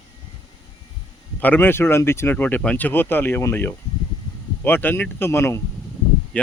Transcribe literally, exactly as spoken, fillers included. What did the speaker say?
పరమేశ్వరుడు అందించినటువంటి పంచభూతాలు ఏమున్నాయో వాటన్నిటితో మనం.